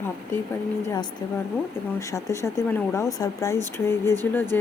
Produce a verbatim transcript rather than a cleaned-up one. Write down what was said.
ভাবতেই পারিনি যে আসতে পারবো, এবং সাথে সাথে মানে ওরাও সারপ্রাইজড হয়ে গিয়েছিলো যে।